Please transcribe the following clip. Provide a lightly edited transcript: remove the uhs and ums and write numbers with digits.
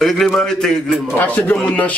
Regleman rete regleman. Achte granmoun nan.